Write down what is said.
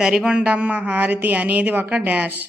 తరిగొండమ్మ హారతి అనేది ఒక డాష్.